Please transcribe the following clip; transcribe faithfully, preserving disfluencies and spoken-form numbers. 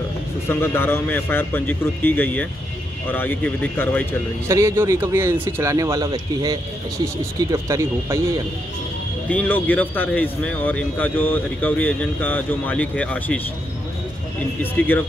सुसंगत धाराओं में F I R पंजीकृत की गई है और आगे की विधिक कार्रवाई चल रही है। सर, ये जो रिकवरी एजेंसी चलाने वाला व्यक्ति है आशीष, इसकी गिरफ्तारी हो पाई है या नहीं? तीन लोग गिरफ्तार है इसमें और इनका जो रिकवरी एजेंट का जो मालिक है आशीष, इन, इसकी गिरफ्तारी।